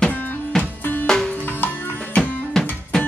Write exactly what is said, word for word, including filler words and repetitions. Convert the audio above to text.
(no speech)